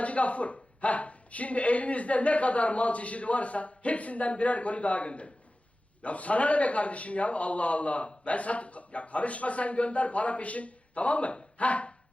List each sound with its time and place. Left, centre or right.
0.0 s a man's voice: left